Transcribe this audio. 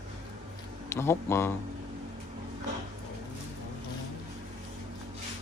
Nó hút mà.